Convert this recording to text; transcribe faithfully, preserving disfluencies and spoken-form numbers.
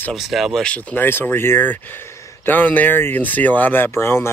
Stuff established. It's nice over here. Down in there, you can see a lot of that brown.